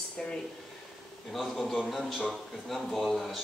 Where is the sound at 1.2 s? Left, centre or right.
Centre.